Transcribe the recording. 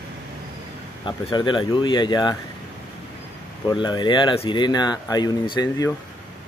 A pesar de la lluvia, ya por la vereda de La Sirena hay un incendio.